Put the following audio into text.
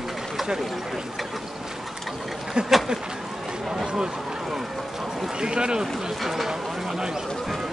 そうです。特殊車両ってあれがないでしょ。